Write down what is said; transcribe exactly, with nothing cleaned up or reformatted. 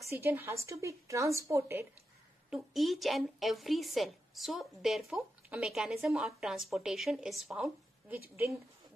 Oxygen has to be transported to each and every cell. So therefore a mechanism of transportation is found which bring.